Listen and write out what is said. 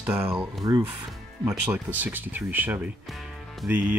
Style roof, much like the 63 Chevy. The